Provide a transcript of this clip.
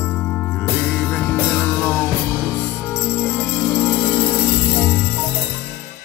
You're leaving me lonely.